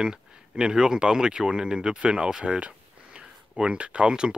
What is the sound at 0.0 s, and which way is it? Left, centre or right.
Speech, centre.